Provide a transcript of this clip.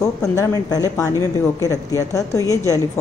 15 minute पहले पानी में भिगो के रख दिया था, तो ये जेली फॉर्म।